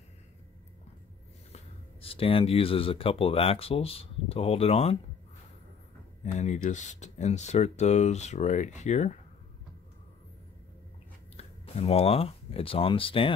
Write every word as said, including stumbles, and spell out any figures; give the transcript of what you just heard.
Stand uses a couple of axles to hold it on, and you just insert those right here, and voila, it's on the stand.